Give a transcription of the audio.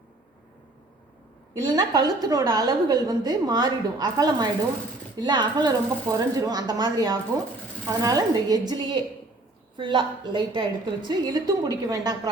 இல்லைன்னா கழுத்தினோட அளவுகள் வந்து மாறிடும், அகலமாயிடும், இல்லை அகலம் ரொம்ப குறைஞ்சிரும், அந்த மாதிரி ஆகும். அதனால் இந்த எஜ்ஜிலேயே ஃபுல்லாக லைட்டாக எடுத்து வச்சு இழுத்தும் பிடிக்க வேண்டாம்.